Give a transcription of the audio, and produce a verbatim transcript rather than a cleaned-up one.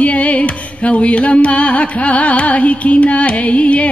E ka uila ma ka hikina e.